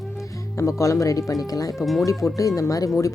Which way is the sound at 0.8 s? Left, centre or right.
Left.